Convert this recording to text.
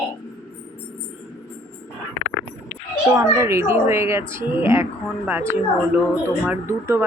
তো আমরা রেডি হয়ে গেছি। এখন বাজে হলো তোমার 2টো।